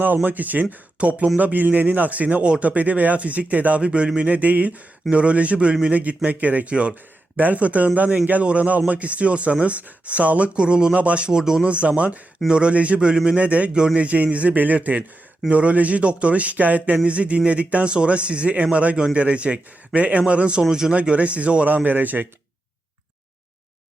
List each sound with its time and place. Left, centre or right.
0.0 s speech: right
0.9 s speech: right
1.4 s speech: right; by 11.6 s centre
11.6 s speech: right
20.6 s speech: centre
20.9 s speech: right